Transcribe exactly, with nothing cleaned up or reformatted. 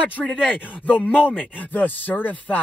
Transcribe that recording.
Country today, the moment the certified.